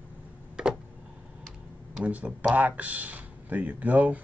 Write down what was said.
Wins the box. There you go.